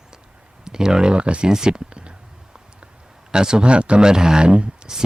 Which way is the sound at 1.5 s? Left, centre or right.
Centre.